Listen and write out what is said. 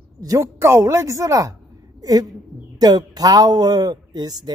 Yuav 10 leej xwb na. If the power is there.